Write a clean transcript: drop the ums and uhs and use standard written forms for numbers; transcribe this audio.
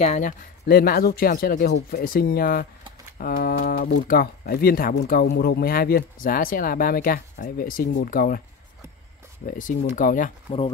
Nhá. Lên mã giúp cho em sẽ là cái hộp vệ sinh bồn cầu. Đấy, viên thả bồn cầu một hộp 12 viên, giá sẽ là 30k. Đấy, vệ sinh bồn cầu này. Vệ sinh bồn cầu nhá, một hộp.